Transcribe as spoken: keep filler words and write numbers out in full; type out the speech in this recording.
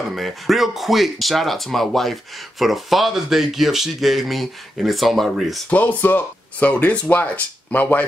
Man. Real quick, shout out to my wife for the Father's Day gift she gave me, and it's on my wrist. Close up. So this watch, my wife